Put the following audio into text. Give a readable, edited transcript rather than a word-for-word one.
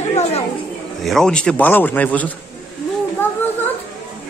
Erau niște balauri, n-ai văzut? Nu, n-am văzut.